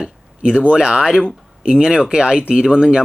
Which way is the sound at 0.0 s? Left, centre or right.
Centre.